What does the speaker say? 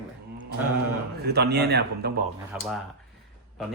เออ คือตอนนี้เนี่ยผมต้องบอกนะครับว่า